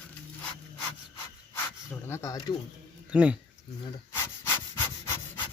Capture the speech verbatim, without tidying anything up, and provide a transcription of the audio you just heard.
എവിടെന്നാ കാറ്റ് പോകും. തന്നെ.